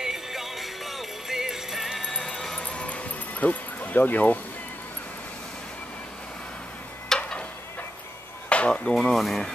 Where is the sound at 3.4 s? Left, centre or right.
Left.